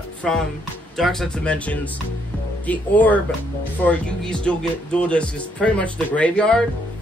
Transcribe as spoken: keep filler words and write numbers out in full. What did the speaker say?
From Dark Side Dimensions, the orb for Yugi's Duel, Duel Disk is pretty much the graveyard.